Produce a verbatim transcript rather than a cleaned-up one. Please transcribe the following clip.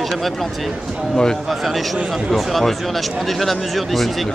J'aimerais planter. On, Ouais. on va faire les choses un peu au fur et à ouais. mesure. Là, je prends déjà la mesure des six hectares.